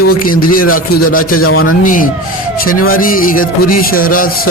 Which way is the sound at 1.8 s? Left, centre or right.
Left.